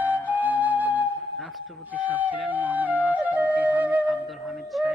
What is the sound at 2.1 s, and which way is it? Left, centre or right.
Flute, right.